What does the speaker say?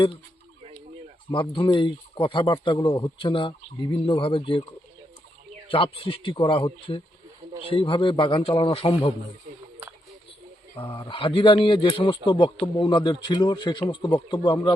মাধ্যমে এই কথাবার্তাগুলো হচ্ছে না, বিভিন্নভাবে যে চাপ সৃষ্টি করা হচ্ছে সেইভাবে বাগান চালানো সম্ভব নয়। আর হাজিরা নিয়ে যে সমস্ত বক্তব্য ওনাদের ছিল সেই সমস্ত বক্তব্য আমরা।